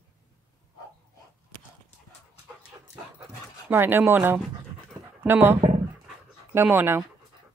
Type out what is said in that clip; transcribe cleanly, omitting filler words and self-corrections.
Right, no more now. No more. No more now.